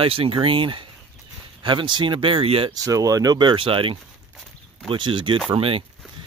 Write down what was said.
Nice and green. Haven't seen a bear yet, so no bear sighting, which is good for me.